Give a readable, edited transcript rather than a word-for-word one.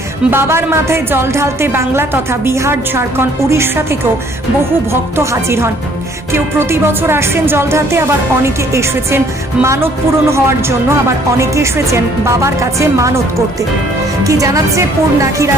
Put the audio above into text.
বাবার মাথায় জল ঢালতে বাংলা তথা বিহার, ঝাড়খণ্ড, উড়িষ্যা থেকেও বহু ভক্ত হাজির হন। কেউ প্রতি বছর আসেন জল ঢালতে, আবার অনেকে এসেছেন মানত পূরণ হওয়ার জন্য, আবার অনেকে এসেছেন বাবার কাছে মানত করতে। কি জানাচ্ছে পুরনাকিরা।